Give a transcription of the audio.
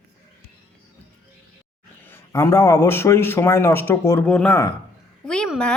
আমরা অবশ্যই সময় নষ্ট করব না। We